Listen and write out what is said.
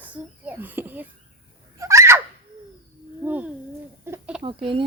Okay, ഇനി.